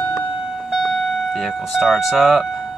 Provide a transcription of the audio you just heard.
Vehicle starts up.